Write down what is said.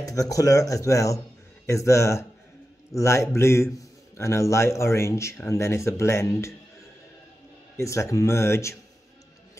The colour as well is the light blue and a light orange, and then it's a blend. It's like a merge.